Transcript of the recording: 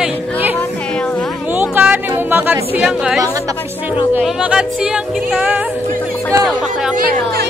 Bukan nih, mau makan siang guys. Banget tapi seru guys. Mau makan siang kita. Kita makan siang pakai apa ya?